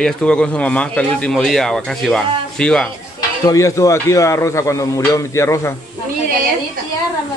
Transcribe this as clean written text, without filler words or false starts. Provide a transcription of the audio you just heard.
Ella estuvo con su mamá hasta el último día, o casi va. Sí va. Todavía estuvo aquí, va Rosa, cuando murió mi tía Rosa. Mire, esta.